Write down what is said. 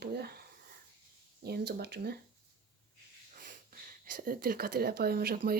Nie wiem, zobaczymy. Tylko tyle powiem, że w mojej